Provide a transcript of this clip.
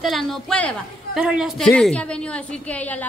Estela no puede, va. Pero la Estela sí ha venido a decir que ella la